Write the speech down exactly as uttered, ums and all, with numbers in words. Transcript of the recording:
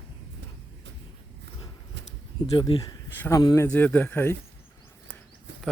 যদি সামনে যেয়ে দেখাই।